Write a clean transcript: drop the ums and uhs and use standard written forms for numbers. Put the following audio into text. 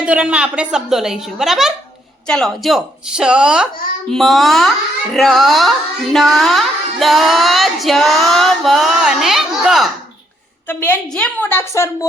ધોરણમાં આપણે શબ્દો લઈશું, બરાબર? ચલો, જો શ, મ, ર, ન, દ, જ, વ અને ગ. તો બેન જે મૂળાક્ષર.